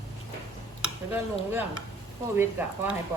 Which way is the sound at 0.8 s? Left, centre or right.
Centre.